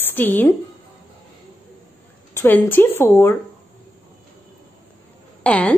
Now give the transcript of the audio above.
16, 24 and